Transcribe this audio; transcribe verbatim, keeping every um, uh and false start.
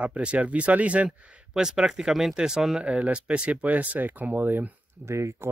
Apreciar. Visualicen, pues prácticamente son eh, la especie pues eh, como de, de